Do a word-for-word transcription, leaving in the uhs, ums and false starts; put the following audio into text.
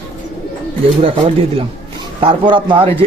যে ঘুরা কালার দিয়ে দিলাম। তারপর আপনার এই যে।